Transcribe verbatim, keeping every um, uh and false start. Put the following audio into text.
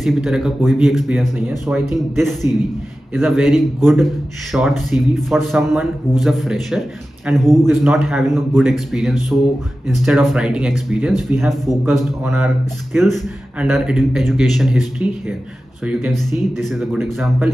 किसी भी तरह का कोई भी experience नहीं है। So I think this C V is a very good short C V for someone who's a fresher and who is not having a good experience. So instead of writing experience, we have focused on our skills and our edu- education history here. So you can see this is a good example.